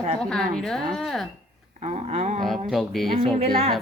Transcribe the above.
ค่ะพี่น้อง 65นี่เด้อ เอาเอา ครับโชคดี ยังมีเวลา โชคดีครับ